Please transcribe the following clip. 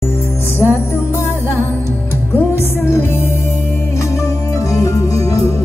Satu malam ku sendiri.